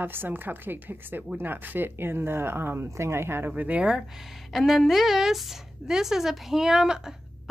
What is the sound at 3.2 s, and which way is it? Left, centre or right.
Speech, right.